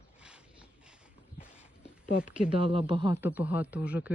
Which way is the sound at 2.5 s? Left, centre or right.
Right.